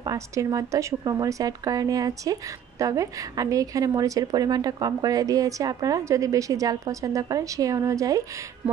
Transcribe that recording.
5টির মতো শুকনো মরিচ অ্যাড করে নিয়েছি। তবে আমি এখানে মরিচের পরিমাণটা কম করে দিয়েছি, আপনারা যদি বেশি জাল পছন্দ করেন সেই অনুযায়ী।